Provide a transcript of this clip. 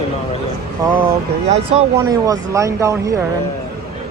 Oh, okay. Yeah, I saw one. He was lying down here and.